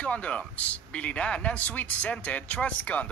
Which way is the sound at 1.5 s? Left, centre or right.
Left.